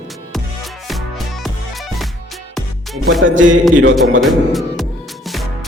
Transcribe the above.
35 29.